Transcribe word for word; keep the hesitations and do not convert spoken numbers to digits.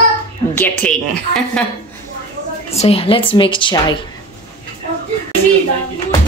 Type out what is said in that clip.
Getting. So yeah, let's make chai.